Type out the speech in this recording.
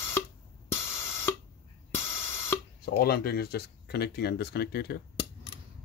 So all I'm doing is just connecting and disconnecting it here.